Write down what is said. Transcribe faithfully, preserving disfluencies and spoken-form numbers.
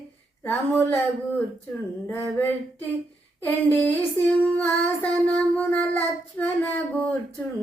రాముల గూర్చుండబెట్టి, ఎండి సింహాసనమున లక్ష్మణ గూర్చుండ.